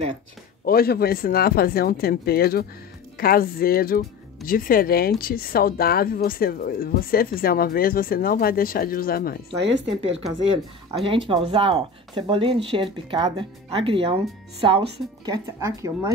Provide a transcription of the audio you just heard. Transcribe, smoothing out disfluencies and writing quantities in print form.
Hoje eu vou ensinar a fazer um tempero caseiro, diferente, saudável. Você fizer uma vez, você não vai deixar de usar mais. Para esse tempero caseiro, a gente vai usar, ó, cebolinha de cheiro picada, agrião, salsa, que é aqui, ó,